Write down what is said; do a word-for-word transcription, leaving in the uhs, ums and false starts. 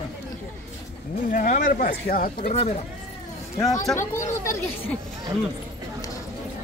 यहाँ मेरे पास क्या हाथ पकड़ रहा है मेरा? यहाँ चल। उतर गया।